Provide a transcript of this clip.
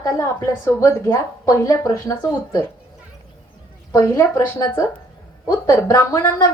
आपल्या सोबत घ्या. पहिल्या प्रश्नाचं उत्तर, पहिल्या प्रश्नाचं उत्तर ब्राह्मणांना.